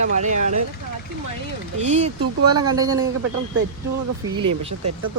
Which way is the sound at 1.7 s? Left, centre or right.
Centre.